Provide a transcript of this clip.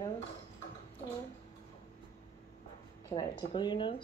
Nose? Yeah. Can I tickle your nose?